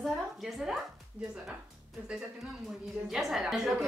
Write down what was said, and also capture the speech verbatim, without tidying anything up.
¿Ya será? Ya será. Lo estáis haciendo muy bien. Ya será. Creo que